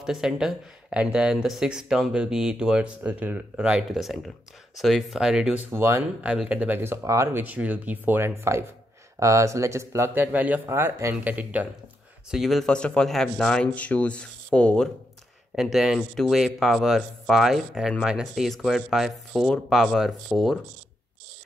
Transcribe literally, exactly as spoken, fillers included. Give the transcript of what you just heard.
The center, and then the sixth term will be towards a little right to the center. So if I reduce one, I will get the values of r, which will be four and five. Uh, so let's just plug that value of r and get it done. So you will first of all have nine choose four, and then two a power five and minus a squared by four power four.